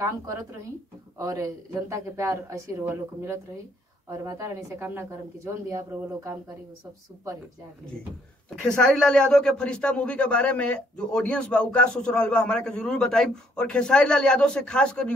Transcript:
काम करत रही और जनता के प्यार ऐसी रुआ लोग को मिलत रही और माता रानी से कामना करम कि जौन भी आप रउआ लोग काम करी वो सब सुपर हिट जाए। जी, तो खेसारी लाल यादव के फरिश्ता मूवी के बारे में जो ऑडियंस बा उ का सोच रहल बा, हमरा के जरूर बताई। और खेसारी लाल यादव से खास कर।